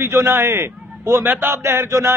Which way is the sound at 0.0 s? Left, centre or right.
Right.